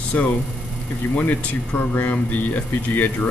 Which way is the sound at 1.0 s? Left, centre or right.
Left.